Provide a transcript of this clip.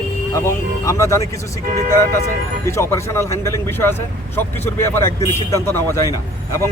এবং আমরা জানি কিছু সিকিউরিটি থ্রেট আছে, কিছু অপারেশনাল হ্যান্ডেলিং বিষয় আছে, সব কিছুর ব্যাপারে একদিনে সিদ্ধান্ত নেওয়া যায় না। এবং